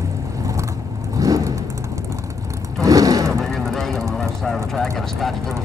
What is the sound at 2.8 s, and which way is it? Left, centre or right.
Vehicle, right.